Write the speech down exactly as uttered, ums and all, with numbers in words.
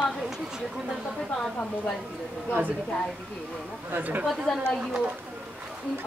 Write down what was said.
उतैतिर थियो, तर सबैको आँखा मोबाइलतिर थियो। अघिदेखि आएदेखि हेरेँ होइन, कतिजनालाई यो।